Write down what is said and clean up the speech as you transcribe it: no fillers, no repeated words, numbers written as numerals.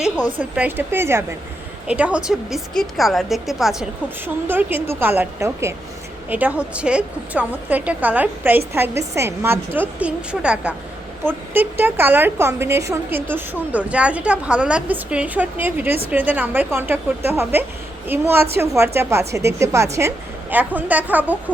Wholesale প্রাইসটা পেয়ে যাবেন। এটা হচ্ছে বিস্কিট কালার, দেখতে পাচ্ছেন খুব সুন্দর কিন্তু কালারটা। ওকে, এটা হচ্ছে খুব চমৎকার একটা কালার, প্রাইস থাকবে সেম মাত্র 300 টাকা। প্রত্যেকটা কালার কম্বিনেশন কিন্তু সুন্দর। যার যেটা ভালো লাগবে স্ক্রিনশট নিয়ে ভিডিও স্ক্রিনে নাম্বার কন্ট্যাক্ট করতে হবে। ইমো আছে, হোয়াটসঅ্যাপ আছে, দেখতে পাচ্ছেন। এখন দেখাবো খুব।